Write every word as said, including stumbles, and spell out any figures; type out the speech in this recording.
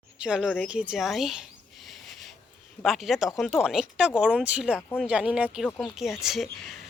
চলো দেখি যাই। বাটিটা তখন তো অনেকটা গরম ছিল, এখন জানি না কীরকম কি আছে।